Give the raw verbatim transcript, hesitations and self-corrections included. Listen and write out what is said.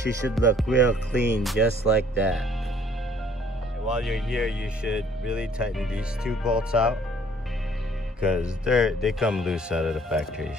She should look real clean, just like that. And while you're here, you should really tighten these two bolts out because they're they come loose out of the factory.